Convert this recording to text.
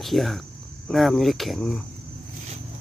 เคลียหักงามอยู่ได้แข็งอยู่